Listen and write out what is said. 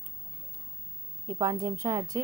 இப்போ 5 நிமிஷம் ஆயிடுச்சு.